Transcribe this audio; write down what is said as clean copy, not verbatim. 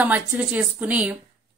మచ్చిక చేసుకుని.